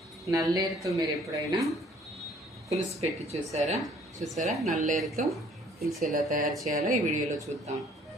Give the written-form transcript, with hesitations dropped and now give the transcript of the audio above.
నల్లేరుతో మీరు ఎప్పుడైనా పులుసు పెట్టి చూసారా? నల్లేరుతో పులుసు ఎలా తయారు చేయాలో ఈ వీడియోలో చూద్దాం.